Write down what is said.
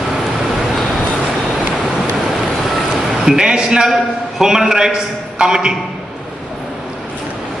National Human Rights Committee.